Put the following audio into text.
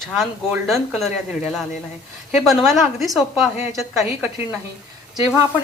छान golden colour या धिरड्याला आलेला आहे. हे बनवायला अगदी सोपं आहे, याच्यात काही कठीण नाही. जेव्हा आपण